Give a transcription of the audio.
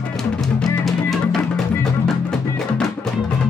(no speech)